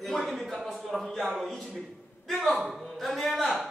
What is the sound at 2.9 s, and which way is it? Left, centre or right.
Speech, centre.